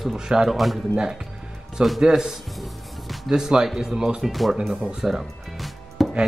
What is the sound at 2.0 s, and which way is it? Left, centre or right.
Speech, centre.